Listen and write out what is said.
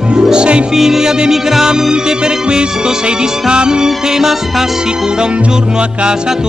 Sei figlia d'emigrante, per questo sei distante, ma sta sicura un giorno a casa.